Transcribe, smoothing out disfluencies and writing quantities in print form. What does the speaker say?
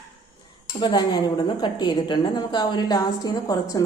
അപ്പോൾ അതാ ഞാനിവിടെ നിന്ന് കട്ട് ചെയ്തിട്ടുണ്ട്. നമുക്ക് ആ ഒരു ലാസ്റ്റിൽ നിന്ന് കുറച്ചൊന്ന്